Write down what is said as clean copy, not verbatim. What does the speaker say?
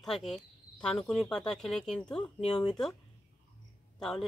থাকে, থানকুনি পাতা খেলে কিন্তু নিয়মিত তাহলে।